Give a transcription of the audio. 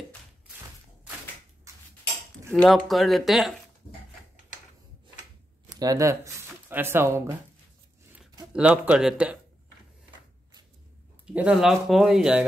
Lock कर देते हैं, ज़्यादा ऐसा होगा, लॉक कर देते हैं। ये तो लॉक हो ही जाएगा।